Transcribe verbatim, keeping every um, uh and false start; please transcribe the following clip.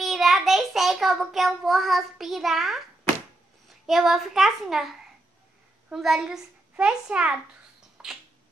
Nem sei como que eu vou respirar. Eu vou ficar assim, ó, com os olhos fechados.